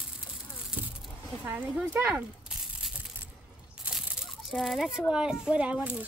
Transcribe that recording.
It finally goes down. So that's what I want to